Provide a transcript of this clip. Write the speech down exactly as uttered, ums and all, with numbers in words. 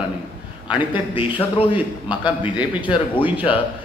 आनी ते देशद्रोहीत. म्हाका बीजेपीचेर गोंयच्या.